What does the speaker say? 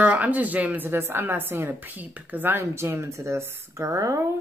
Girl, I'm just jamming to this. I'm not saying a peep because I am jamming to this, girl.